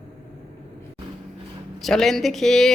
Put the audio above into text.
চলেন দেখি।